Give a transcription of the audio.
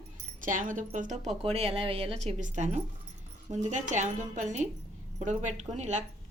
చామదుంపలతో పకోడీ ఎలా వేయాలో చూపిస్తాను. ముందుగా చామదుంపల్ని ఉడకబెట్టుకొని ఇలా.